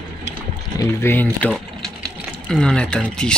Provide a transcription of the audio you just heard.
Il vento non è tantissimo.